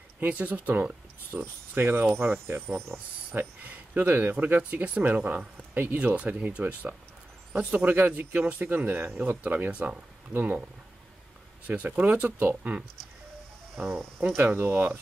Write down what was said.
編集ソフトのちょっと使い方がわからなくて困ってます。はい。ということでね、これからツイキャスもやろうかな。はい、以上、最低編集でした。まあ、ちょっとこれから実況もしていくんでね、よかったら皆さん、どんどんしてください。これはちょっと、うん。今回の動画は